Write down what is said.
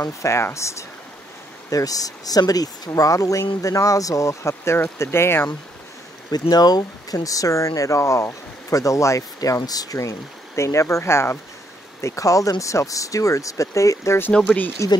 Fast. There's somebody throttling the nozzle up there at the dam with no concern at all for the life downstream. They never have. They call themselves stewards, but there's nobody even